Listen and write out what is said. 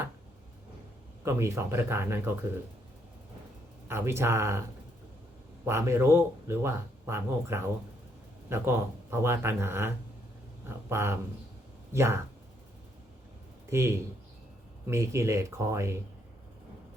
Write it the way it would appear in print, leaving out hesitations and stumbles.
ก็มีสองประการนั่นก็คือ อวิชชา ความไม่รู้หรือว่าความโง่เขลา แล้วก็ภาวะตัณหา ความ อยาก ที่ มีกิเลสคอย